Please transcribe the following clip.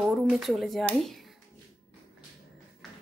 রুমে চলে যাই।